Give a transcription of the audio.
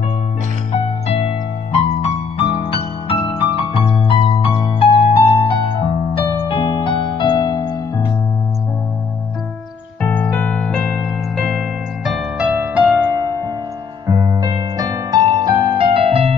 (no speech)